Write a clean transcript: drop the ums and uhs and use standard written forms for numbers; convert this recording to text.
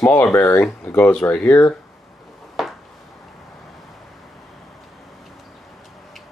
Smaller bearing that goes right here.